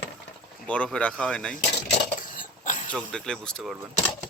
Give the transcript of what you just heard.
বরফে রাখা হয় নাই, চোখ দেখলে বুঝতে পারবেন।